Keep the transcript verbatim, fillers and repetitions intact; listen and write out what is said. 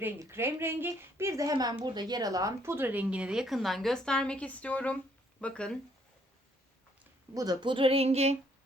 Rengi krem rengi. Bir de hemen burada yer alan pudra rengini de yakından göstermek istiyorum. Bakın. Bu da pudra rengi.